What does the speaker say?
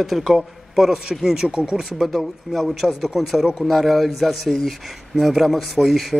Tylko po rozstrzygnięciu konkursu będą miały czas do końca roku na realizację ich w ramach swoich